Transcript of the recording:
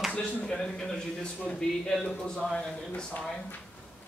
Translation of kinetic energy, this will be L cosine and L sine.